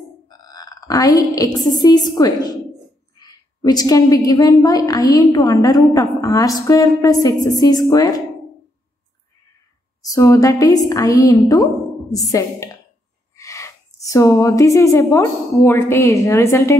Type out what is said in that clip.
IXC square, which can be given by I into under root of R square plus XC square. So that is I into Z. So this is about voltage, resultant.